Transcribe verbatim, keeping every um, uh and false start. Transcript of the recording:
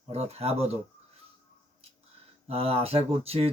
অর্থাৎ হ্যাঁ বোধক। আশা করছি।